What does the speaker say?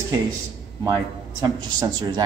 Case, my temperature sensor is